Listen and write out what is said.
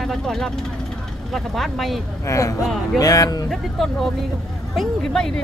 มาต้อนรับ รัฐบาลใหม่ เดี๋ยว แม่น เดี๋ยวที่ต้นออกนี่ก็ปิ้งขึ้นมาอีก.